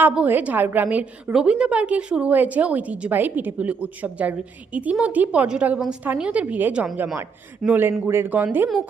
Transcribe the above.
আবহে ঝাড়গ্রামের রবীন্দ্র পার্কে শুরু হয়েছে ঐতিহ্যবাহী পিঠেপুলি উৎসব, যার ইতিমধ্যেই পর্যটক এবং স্থানীয়দের ভিড়ে জমজমাট। নলেন গুড়ের গন্ধে মুখ।